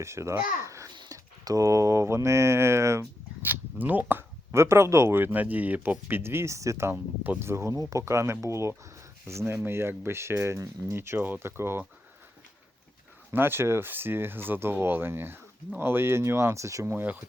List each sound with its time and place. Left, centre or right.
0.0 s speech: right
0.6 s babbling: right
1.1 s speech: right
3.4 s speech: right
6.9 s speech: right
13.3 s speech: right